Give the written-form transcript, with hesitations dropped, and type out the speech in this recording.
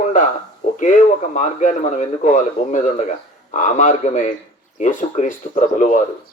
ఒకే ఒక మార్గాన్ని మనం ఎన్నుకోవాలి భూమి మీద ఉండగా. ఆ మార్గమే యేసుక్రీస్తు ప్రభుల వారు.